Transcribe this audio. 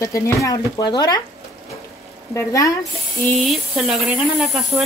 Que tenía en la licuadora, ¿verdad? Y se lo agregan a la cazuela.